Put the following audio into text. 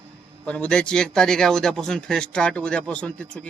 पण उद्याची 1 तारीख आहे, उद्यापासून फ्रेश स्टार्ट. उद्यापासून ती चुकी.